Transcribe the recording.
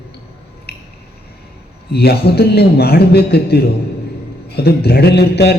ಯಾವುದನ್ನು ನೀವು ಮಾಡಬೇಕತ್ತೀರೋ ಅದು ದೃಢ ನಿರ್ಧಾರ.